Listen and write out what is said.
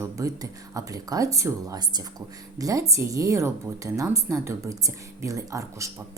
Робити аплікацію ластівку. Для цієї роботи нам знадобиться білий аркуш паперу.